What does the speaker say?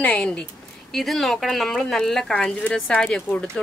90. ഇത് നോക്കണം, നമ്മൾ നല്ല കാഞ്ചീപുരം സാരിയൊക്കെ കൊടുത്തു.